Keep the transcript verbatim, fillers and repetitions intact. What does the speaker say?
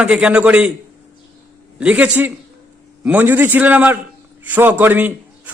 কেন্দ্র করেই লিখেছি। মঞ্জুদি ছিলেন আমার সহকর্মী।